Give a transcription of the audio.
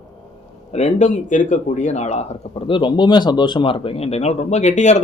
ரெண்டும் இருக்கக்கூடிய நாளாக இருக்கப்படுது. ரொம்பவுமே சந்தோஷமாக இருப்பீங்க. இன்றைய நாள் ரொம்ப கெட்டியாக.